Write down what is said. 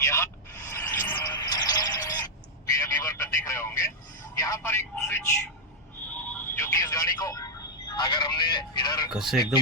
यहाँ gear lever पे दिख रहे होंगे, यहाँ पर एक स्विच जो कि इस गाड़ी को अगर हमने इधर कसं एकदम.